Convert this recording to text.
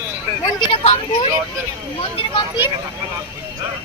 মন্দিরে কম ভিড়, মন্দিরে কম ভিড়।